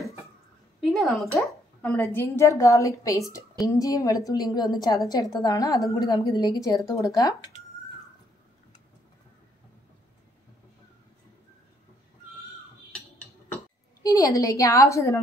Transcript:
പിന്നെ നമുക്ക് നമ്മുടെ ginger garlic paste, ഇഞ്ചിയും വെളുത്തുള്ളിയും കൂടി ഒന്ന് ചതച്ചെടുത്തതാണ്, അതും കൂടി നമുക്ക് ഇതിലേക്ക് ചേർത്ത് കൊടുക്കാം. ഇനി അതിലേക്ക് ആവശ്യത്തിനുള്ള